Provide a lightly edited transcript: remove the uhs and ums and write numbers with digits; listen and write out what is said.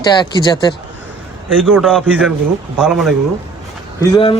এটা কি জাতের? এই গরুটা ফ্রিজিয়ান গরু, ভালো মানের গরু। ফ্রিজিয়ান।